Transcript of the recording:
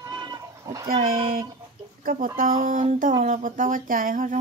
Ua cas koj puas tau ntaug los puas tau ua cas ho zoo?